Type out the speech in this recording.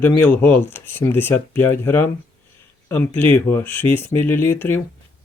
Ридоміл Голд 75 грам, Ампліго 6 мл.